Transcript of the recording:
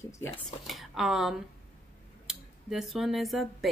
Yes. This one is a